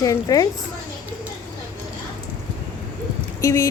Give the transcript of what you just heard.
చేయండి ఫ్రెండ్స్. ఈ